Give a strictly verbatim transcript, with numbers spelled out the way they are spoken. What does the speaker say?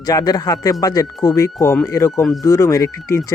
যাদের হাতে বাজেট খুবই কম, এরকম দুই রুমের একটি টিন।